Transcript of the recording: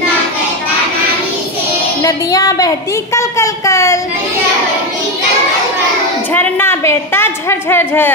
नदियां बहती कल कल कल, झरना बहता झर झर झर।